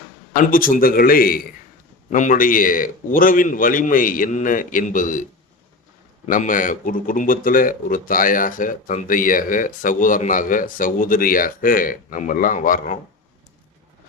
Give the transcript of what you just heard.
அன்பு சொந்தங்களே, நம்முடைய உறவின் வலிமை என்ன என்பது நம்ம ஒரு குடும்பத்தில் ஒரு தாயாக, தந்தையாக, சகோதரனாக, சகோதரியாக நம்மெல்லாம் வர்றோம்.